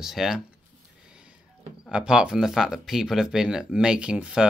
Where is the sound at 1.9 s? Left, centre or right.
Right.